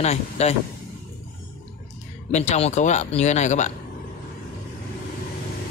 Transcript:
Này, đây. Bên trong có cấu tạo như thế này các bạn.